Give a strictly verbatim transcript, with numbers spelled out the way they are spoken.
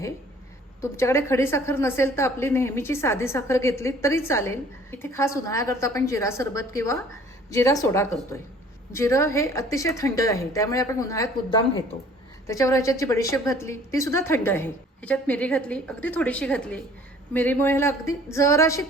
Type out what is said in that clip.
तुमच्याकडे खडी साखर नसेल तर आपली नेहमीची साधी साखर घेतली तरी चालेल. इथे खास उन्हाळ्याकरता आपण जिरा सरबत किंवा जिरा सोडा करतोय. जिरं हे अतिशय थंड आहे, त्यामुळे आपण उन्हाळ्यात मुद्दाम घेतो. त्याच्यावर ह्याच्यात जी बडीशेप घातली ती सुद्धा थंड आहे. ह्याच्यात मिरी घातली, अगदी थोडीशी घातली. मिरीमुळे ह्याला अगदी जराशी.